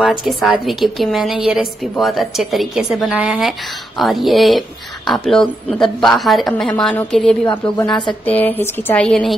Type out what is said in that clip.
आवाज़ के साथ भी, क्योंकि मैंने ये रेसिपी बहुत अच्छे तरीके से बनाया है। और ये आप लोग मतलब बाहर मेहमानों के लिए भी आप लोग बना सकते हैं, हिचकिचाइए नहीं।